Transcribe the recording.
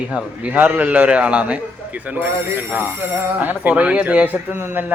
ബീഹാറിലുള്ള ഒരാളാണ്. അങ്ങനെ കുറേ ദേശത്ത് നിന്നെല്ലാം.